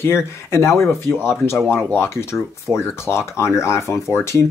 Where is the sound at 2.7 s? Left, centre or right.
Left.